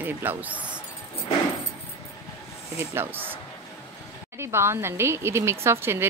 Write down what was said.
ఇది బ్లౌజ్. ఇది బ్లౌజ్. అది బాగుందండి. ఇది మిక్స్ ఆఫ్ చందేరి.